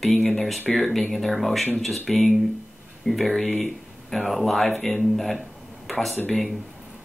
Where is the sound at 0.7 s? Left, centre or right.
Centre.